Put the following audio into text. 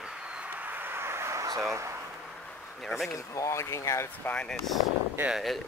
So, yeah, we're making vlogging at its finest. Yeah,